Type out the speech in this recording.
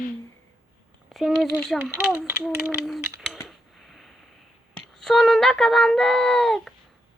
Seni ezeceğim. Sonunda kazandık.